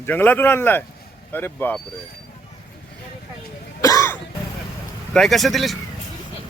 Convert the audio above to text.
जंगलातून आणलाय. अरे बापरे. काय कसे दिले?